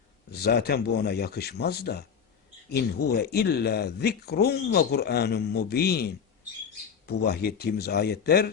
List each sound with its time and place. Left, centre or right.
0.3 s speech: left
7.2 s speech: left